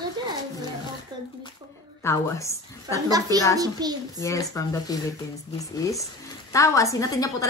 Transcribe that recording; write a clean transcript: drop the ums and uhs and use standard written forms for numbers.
Opened before. Tawas. Tatlong From the piraso. Philippines. Yes, from the Philippines. This is tawas. Hinatid niya po talaga.